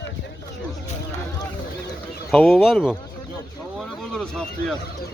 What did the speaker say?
Tavuğu var mı? Yok, tavuğunu buluruz haftaya.